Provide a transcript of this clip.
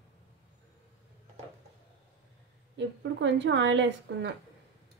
ఇప్పుడు కొంచెం ఆయిల్ వేసుకుందాం.